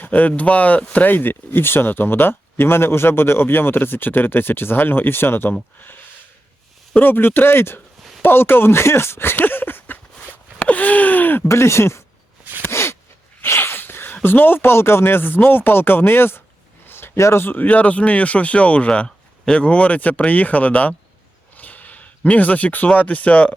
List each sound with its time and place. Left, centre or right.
0.0 s speech: left
0.9 s speech: left
6.9 s speech: left
10.2 s a sound: left
11.4 s speech: left
12.6 s gasp: left
13.4 s speech: left
16.8 s a sound: left
17.2 s speech: left
17.4 s speech: left
21.5 s a sound: left
23.0 s speech: left